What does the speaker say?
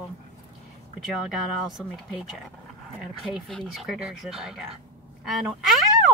But y'all gotta also make a paycheck. I gotta pay for these critters that I got. I don't. Ow!